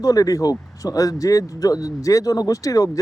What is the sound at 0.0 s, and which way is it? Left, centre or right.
Speech, left.